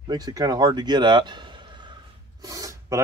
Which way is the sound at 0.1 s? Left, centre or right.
Centre.